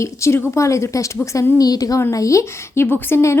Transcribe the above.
చిరుగుపోలేదు. Text books అన్ని నీట్గా ఉన్నాయి. ఈ బుక్స్ని నేను.